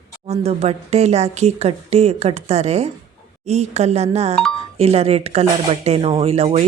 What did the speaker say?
ಒಂದು ಬಟ್ಟೆಲಿ ಹಾಕಿ ಕಟ್ತಾರೆ. ಈ ಕಲ್ಲನ್ನು ಇಲ್ಲ ರೆಡ್ ಕಲರ್ ಬಟ್ಟೆನೋ ಇಲ್ಲ ವೈಟ್.